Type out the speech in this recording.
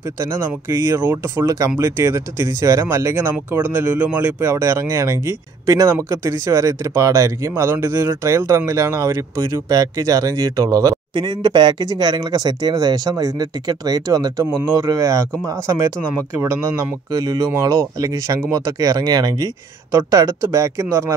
തന്നെ നമുക്ക് ഈ root full complete ചെയ്തിട്ട് തിരിച്ചു വരാം. അല്ലെങ്കിൽ നമുക്ക് ഇവിടുന്ന് ലുലു മാളിൽ പോയി അവിടെ ഇറങ്ങുകയാണെങ്കിൽ പിന്നെ നമുക്ക് തിരിച്ചു വരാൻ ഇത്തിരി പാടായിരിക്കും. അതുകൊണ്ട് ഇതൊരു ട്രയൽ റണ്ണിലാണ് അവരിപ്പോൾ ഒരു പാക്കേജ് അറേഞ്ച് ചെയ്തിട്ടുള്ളത്. പിന്നെ ഇതിന്റെ പാക്കേജും കാര്യങ്ങളൊക്കെ സെറ്റ് ചെയ്യുന്ന ശേഷം ഇതിന്റെ ടിക്കറ്റ് റേറ്റ് വന്നിട്ട് 300 രൂപയാകും. ആ സമയത്ത് നമുക്ക് ഇവിടെ നിന്ന് നമുക്ക് ലുലു മാളോ അല്ലെങ്കിൽ ശംഖുമുഖത്തൊക്കെ ഇറങ്ങുകയാണെങ്കിൽ തൊട്ടടുത്ത് ബാക്കിൽ എന്ന് പറഞ്ഞാൽ.